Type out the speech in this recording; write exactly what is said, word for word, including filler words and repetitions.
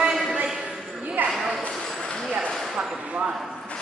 Like, you gotta know, you gotta fucking run.